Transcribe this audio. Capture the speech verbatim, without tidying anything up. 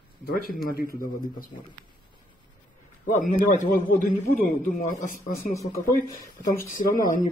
Давайте налью туда воды, посмотрим. Ладно, наливать воду не буду, думаю, а, а смысл какой, потому что все равно они